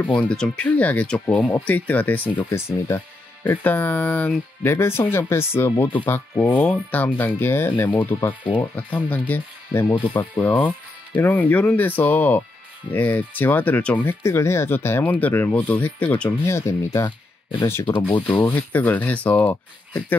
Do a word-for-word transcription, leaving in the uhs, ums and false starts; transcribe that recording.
보는데 좀 편리하게 조금 업데이트가 됐으면 좋겠습니다. 일단 레벨 성장 패스 모두 받고 다음 단계 네 모두 받고 다음 단계 네 모두 받고요. 이런 이런 데서 예, 재화들을 좀 획득을 해야죠. 다이아몬드를 모두 획득을 좀 해야 됩니다. 이런 식으로 모두 획득을 해서 획득.